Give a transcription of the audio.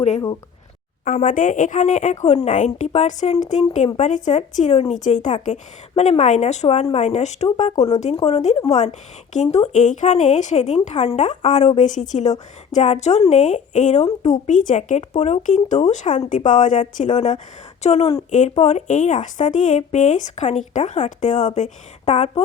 হোক। আমাদের এখানে এখন 90% দিন টেম্পারেচার জিরোর নিচেই থাকে, মানে -1, -2 বা কোনো দিন কোনো দিন 1। কিন্তু এইখানে সেদিন ঠান্ডা আরও বেশি ছিল, যার জন্যে এরম টুপি জ্যাকেট পরেও কিন্তু শান্তি পাওয়া যাচ্ছিল না। চলুন, এরপর এই রাস্তা দিয়ে বেশ খানিকটা হাঁটতে হবে, তারপর।